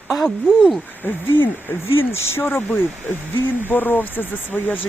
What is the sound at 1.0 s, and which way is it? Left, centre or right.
Speech, left.